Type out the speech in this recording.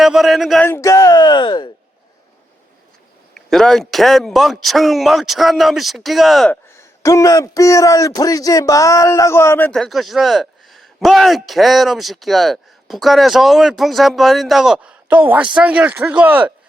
해버리는 거 아닙니까? 이런 개 멍청한 놈 새끼가 그러면 삐를 부리지 말라고 하면 될 것이다. 뭔 개놈 새끼가 북한에서 오물풍선 버린다고 또 확성기를 틀고.